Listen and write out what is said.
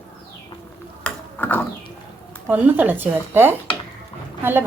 ഒന്ന് തിളച്ച് വരട്ടെ. നല്ല.